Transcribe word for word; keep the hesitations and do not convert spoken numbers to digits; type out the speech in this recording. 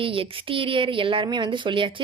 Exterior எல்லாருமே வந்து சொல்லியாச்சு.